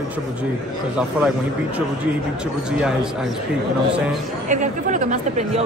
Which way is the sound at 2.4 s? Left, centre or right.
Centre.